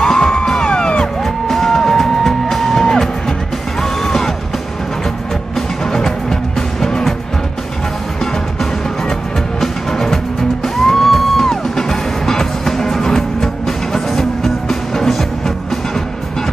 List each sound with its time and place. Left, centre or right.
0.0 s music: centre
1.2 s music: centre
5.9 s music: centre
9.6 s music: centre